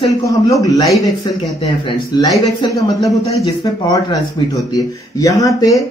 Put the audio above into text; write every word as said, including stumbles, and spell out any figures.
को हम लोग लाइव एक्सेल कहते हैं friends. Live axle का मतलब होता है जिसपे पावर ट्रांसमिट होती है। यहाँ पे।